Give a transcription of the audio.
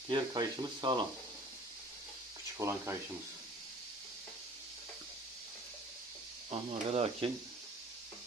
Diğer kayışımız sağlam. Küçük olan kayışımız. Ama ve lakin.